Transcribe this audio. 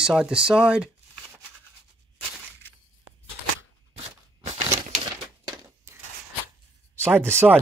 Side to side. Side to side.